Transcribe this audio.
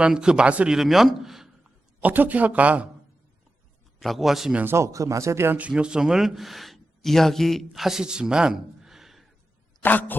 그 맛을 잃으면 어떻게 할까? 라고 하시면서 그 맛에 대한 중요성을 이야기하시지만 딱.